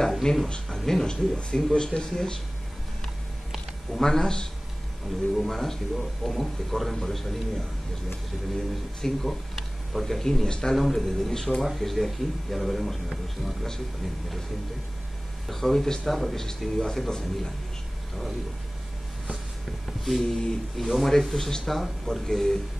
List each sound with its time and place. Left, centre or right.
0.2 s speech: centre
3.9 s speech: centre
5.3 s speech: centre
9.0 s speech: centre
10.8 s speech: centre
15.4 s speech: centre
20.1 s speech: centre
21.7 s speech: centre